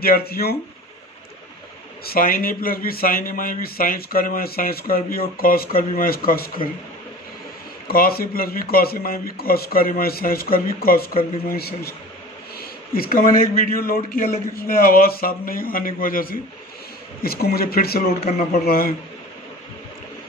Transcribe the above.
विद्यार्थियों, sine A plus B sine A minus B sine square A minus sine square B और cos square B minus cos square, cos A plus B cos A minus B cos square A minus sine square B cos square B minus sine square। इसका मैंने एक video load किया, लेकिन उसमें आवाज़ साफ नहीं आने की वजह से इसको मुझे फिर से लोड करना पड़ रहा है।